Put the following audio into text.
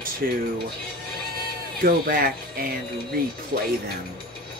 To go back and replay them.